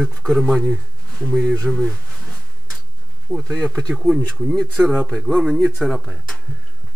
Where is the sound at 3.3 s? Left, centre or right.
Centre.